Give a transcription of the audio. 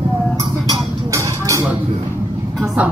Masam.